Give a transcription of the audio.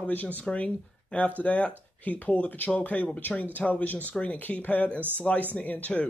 Television screen. After that, he pulled the control cable between the television screen and keypad and sliced it in two.